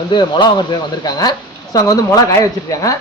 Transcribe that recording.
வந்து மிளகா வாங்குறதுக்காக வந்திருக்காங்க. ஸோ அங்கே வந்து மிளகா காய வச்சிருக்காங்க.